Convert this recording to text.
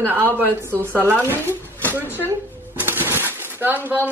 Der Arbeit so Salami-Brötchen. Dann waren